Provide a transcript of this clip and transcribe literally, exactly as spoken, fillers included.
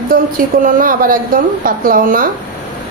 একদম চিকনও না, আবার একদম পাতলাও না।